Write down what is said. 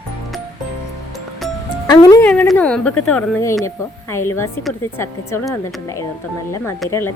അങ്ങനെ ഞങ്ങളുടെ നോമ്പൊക്കെ തുറന്നു കഴിഞ്ഞപ്പോൾ അയൽവാസി കുറച്ച് ചക്കച്ചോള തന്നിട്ടുണ്ടായിരുന്നു കേട്ടോ. നല്ല മധുരമുള്ള.